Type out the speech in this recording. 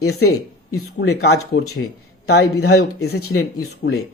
এসে স্কুলে কাজ করছে, তাই বিধায়ক এসেছিলেন স্কুলে।